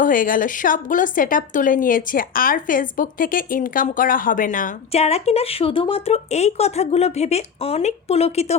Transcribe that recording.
হয়ে গেল, সবগুলো সেট তুলে নিয়েছে, আর ফেসবুক থেকে ইনকাম করা হবে না। যারা কিনা শুধুমাত্র এই কথাগুলো ভেবে অনেক পুলকিত।